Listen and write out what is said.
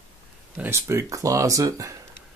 Nice big closet.